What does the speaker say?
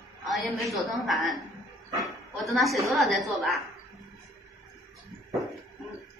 啊，也没做顿饭，我等他睡着了再做吧。